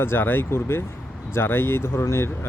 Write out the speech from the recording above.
যারাই করবে, যারাই এই ধরনের।